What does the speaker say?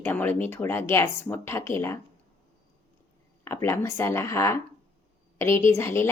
त्यामुळे मी थोडा गॅस मोठा केला. आपला मसाला हा रेडी झालेला.